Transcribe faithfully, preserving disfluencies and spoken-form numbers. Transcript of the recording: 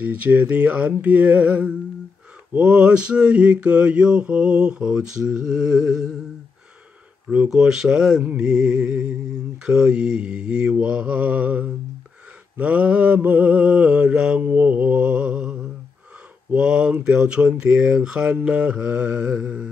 季节的岸边，我是一个游子。如果生命可以遗忘，那么让我忘掉春天寒冷。